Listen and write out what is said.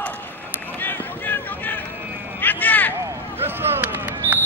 Go get it, go get it, go get it! Get that! Yes, sir.